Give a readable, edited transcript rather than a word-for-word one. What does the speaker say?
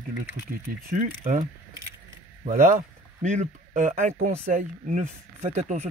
Le truc qui était dessus, hein. Voilà. Mais un conseil, faites attention.